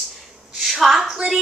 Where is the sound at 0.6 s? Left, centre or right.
Centre.